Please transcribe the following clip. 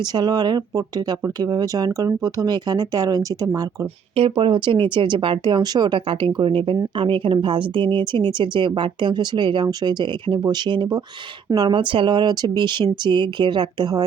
সালোয়ারের পট্টির কাপড় কীভাবে জয়েন করবেন, প্রথমে এখানে 13 ইঞ্চিতে মার্ক করবেন। এরপরে হচ্ছে নিচের যে বাড়তি অংশ ওটা কাটিং করে নেবেন। আমি এখানে ভাঁজ দিয়ে নিয়েছি। নিচের যে বাড়তি অংশ ছিল এই অংশ এই যে এখানে বসিয়ে নেব। নর্মাল সালোয়ারে হচ্ছে 20 ইঞ্চি ঘের রাখতে হয়।